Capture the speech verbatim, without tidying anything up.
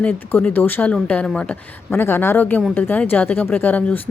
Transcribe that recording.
కొన్ని దోషాలు ఉంటాయన్నమాట. మనకు అనారోగ్యం ఉంటుంది కానీ జాతకం ప్రకారం చూస్తే.